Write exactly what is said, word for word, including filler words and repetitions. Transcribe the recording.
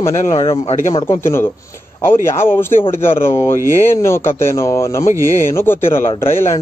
ಮನೇಲಿ ಅಡುಗೆ ಮಾಡ್ಕೊಂಡು ತಿನ್ನೋದು. ಅವ್ರು ಯಾವ ಔಷಧಿ ಹೊಡೆದಾರೋ ಏನು ಕತೆನೋ ನಮಗೆ ಏನು ಗೊತ್ತಿರಲ್ಲ. Dry land.